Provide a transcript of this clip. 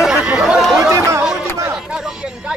Última, última.